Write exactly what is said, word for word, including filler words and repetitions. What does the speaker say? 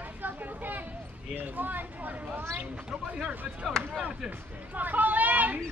Let's go, Colton. Come on, twenty-one. Nobody hurt. Let's go. You got this. Come on, Colton.